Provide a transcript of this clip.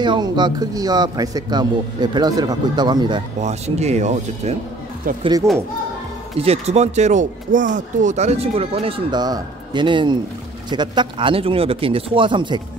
체형과 크기와 발색과 뭐 밸런스를 갖고 있다고 합니다. 와, 신기해요. 어쨌든. 자, 그리고 이제 두 번째로, 와, 또 다른 친구를 꺼내신다. 얘는 제가 딱 아는 종류가 몇 개 있는데 소아삼색.